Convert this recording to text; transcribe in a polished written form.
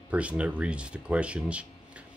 Person that reads the questions.